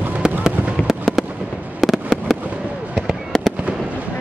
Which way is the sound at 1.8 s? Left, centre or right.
Centre.